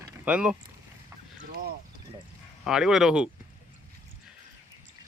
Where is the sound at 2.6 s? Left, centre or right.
Centre.